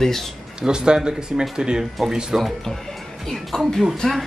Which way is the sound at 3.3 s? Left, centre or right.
Centre.